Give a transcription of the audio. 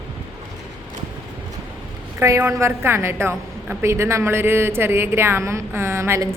Crayon വർക്കാണ് കേട്ടോ. അപ്പോൾ ഇത് നമ്മളൊരു ചെറിയ ഗ്രാമം.